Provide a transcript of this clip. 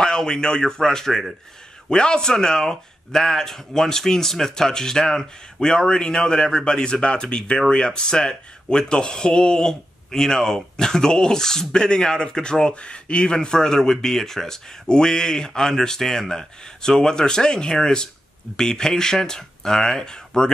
We know you're frustrated. We also know that once Fiendsmith touches down, we already know that everybody's about to be very upset with the whole, you know, the whole spinning out of control even further with Beatrice. We understand that. So what they're saying here is be patient, all right?